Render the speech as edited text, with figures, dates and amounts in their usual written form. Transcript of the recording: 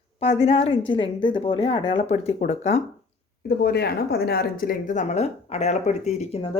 16 inch length ഇതുപോലെ അടയാളപ്പെടുത്തി കൊടുക്കാം. ഇതുപോലെയാണ് 16 ഇഞ്ച് ലെങ്ത് നമ്മൾ അടയാളപ്പെടുത്തിയിരിക്കുന്നത്.